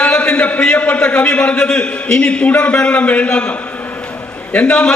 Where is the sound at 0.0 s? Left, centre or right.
Centre.